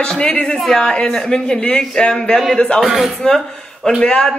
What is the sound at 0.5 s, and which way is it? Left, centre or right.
Speech, centre.